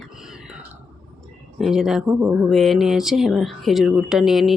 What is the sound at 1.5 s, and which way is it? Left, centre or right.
Speech, centre.